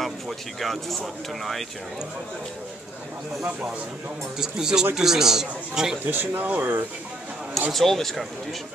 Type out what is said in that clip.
Up what he got for tonight. Does you feel like you're in a competition now, or? Oh, it's always competition.